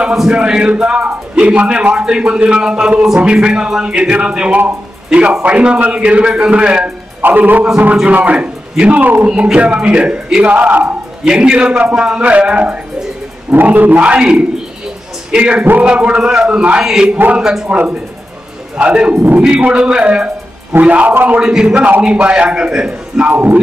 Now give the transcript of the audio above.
ನಮಸ್ಕಾರ ಹೇಳ್ತಾ, ಈಗ ಮೊನ್ನೆ ಲಾಸ್ಟ್ ಟೈಮ್ ಬಂದಿರೋಂಥದ್ದು ಸೆಮಿಫೈನಲ್ ಅಲ್ಲಿ ಗೆದ್ದಿರೋದು ನೀವು. ಈಗ ಫೈನಲ್ ಅಲ್ಲಿ ಗೆಲ್ಬೇಕಂದ್ರೆ ಅದು ಲೋಕಸಭಾ ಚುನಾವಣೆ, ಇದು ಮುಖ್ಯ ನಮಗೆ. ಈಗ ಹೆಂಗಿರತ್ತಪ್ಪ ಅಂದ್ರೆ, ಒಂದು ನಾಯಿ ಈಗ ಕೋಲ ಹೊಡೆದ್ರೆ ಅದು ನಾಯಿ ಕೋಲ್ ಕಚ್ಕೊಳ್ಳುತ್ತೆ. ಅದೇ ಹುಲಿ ಹೊಡೆದ್ರೆ ಯಾವ ಹೊಡಿತಿರ್ತಾನೆ ಅವನಿಗೆ ಬಾಯಿ ಹಾಕತ್ತೆ. ನಾವು ಹುಲಿ.